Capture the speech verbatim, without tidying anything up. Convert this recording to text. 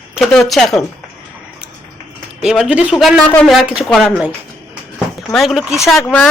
খেতে হচ্ছে এখন। এবার যদি সুগার না কমে আর কিছু করার নাই। মা, এগুলো কি শাক মা?